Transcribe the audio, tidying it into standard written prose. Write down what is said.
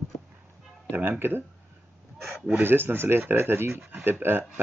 تمام كده؟ وال resistance اللي هي الثلاثة دي هتبقى.